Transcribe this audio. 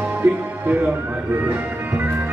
Y te amaré.